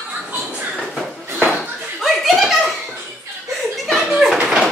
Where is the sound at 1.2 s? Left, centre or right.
Right.